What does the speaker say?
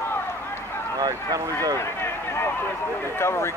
All right, penalty's over. Recovery.